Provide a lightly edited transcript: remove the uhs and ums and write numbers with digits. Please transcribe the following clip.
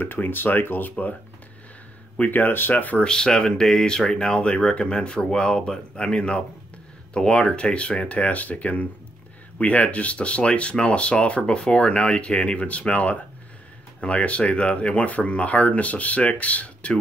Between cycles, but we've got it set for 7 days right now. They recommend for well, but I mean the water tastes fantastic, and we had just a slight smell of sulfur before, and now you can't even smell it. And like I say, it went from a hardness of 6 to